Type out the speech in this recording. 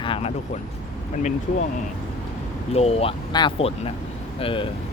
ทางนะทุกคน มันเป็นช่วง โลอะหน้าฝนนะเออ